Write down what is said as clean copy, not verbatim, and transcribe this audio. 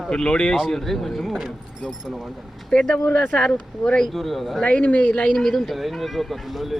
ఇప్పుడు లోడ్ చేసి కొంచెము జోకుతున్నాం అంట. పెద్ద ఊరుగా సారు, ఊరై. దూరు కదా. లైన్ మీద ఉంటుంది. లైన్ మీద జోకత్తు.